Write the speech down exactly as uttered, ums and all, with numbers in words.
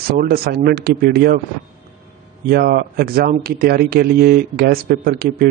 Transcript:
Solved assignment की P D F या exam की तैयारी के लिए गैस पेपर की।